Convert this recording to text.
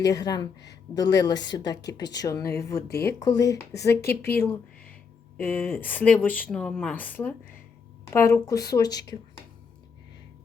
Міліграм долила сюди кипяченої води, коли закипіло, сливочного масла, пару кусочків.